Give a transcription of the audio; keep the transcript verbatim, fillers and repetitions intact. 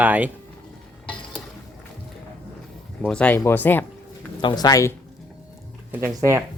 าย บ่ใส่บ่แซ่บ ต้องใส่ มันจังแซ่บ.